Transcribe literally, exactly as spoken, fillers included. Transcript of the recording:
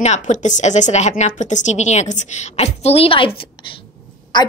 Not put this, as I said, I have not put this D V D on because I believe I've, I